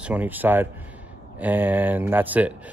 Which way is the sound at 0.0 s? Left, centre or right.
Centre.